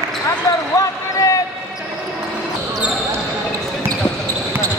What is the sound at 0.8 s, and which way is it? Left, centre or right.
Basketball bounce, left.